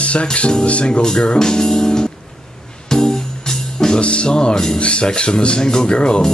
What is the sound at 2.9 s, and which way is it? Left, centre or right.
Music, centre.